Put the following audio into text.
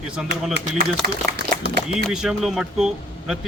ఈ సందర్భంలో తెలియజేస్తూ, ఈ విషయంలో మటుకు ప్రతి